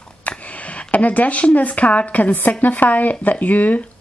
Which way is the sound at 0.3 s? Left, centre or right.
Left.